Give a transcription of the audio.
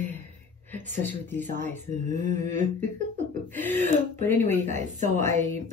Especially with these eyes. But anyway, you guys, so I